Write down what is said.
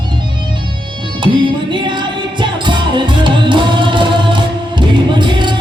भीम निळाईच्या पार ग, भीम.